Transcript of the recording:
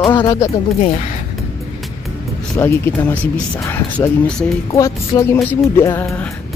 Olahraga tentunya ya. Selagi kita masih bisa, selagi masih kuat, selagi masih muda.